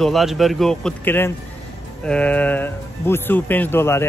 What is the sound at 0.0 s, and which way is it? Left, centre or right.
Speech, centre.